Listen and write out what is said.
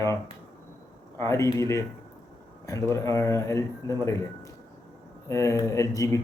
ആ രീതിയിൽ എന്താ പറയുക, എന്താ പറയില്ലേ, LGBT.